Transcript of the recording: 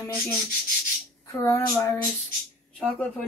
Making coronavirus chocolate pudding.